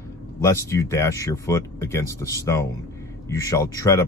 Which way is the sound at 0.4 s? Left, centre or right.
Centre.